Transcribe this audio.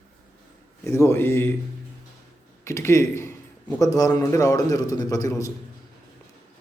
ఇదిగో ఈ కిటికీ ముఖద్వారం నుండి రావడం జరుగుతుంది ప్రతిరోజు.